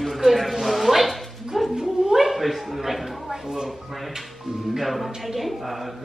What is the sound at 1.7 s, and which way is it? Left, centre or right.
Speech, right.